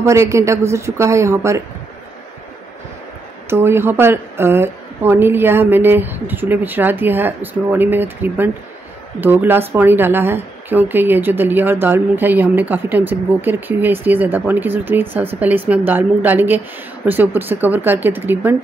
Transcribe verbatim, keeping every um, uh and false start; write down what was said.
पर एक घंटा गुजर चुका है। यहाँ पर तो यहाँ पर पानी लिया है मैंने, जो चूल्हे पर चढ़ा दिया है, उसमें पानी मैंने तकरीबन दो गिलास पानी डाला है, क्योंकि ये जो दलिया और दाल मूंग है ये हमने काफ़ी टाइम से भिगो के रखी हुई है, इसलिए ज़्यादा पानी की ज़रूरत नहीं। सबसे पहले इसमें हम दाल मूंग डालेंगे और उसे ऊपर से कवर करके तकरीबन।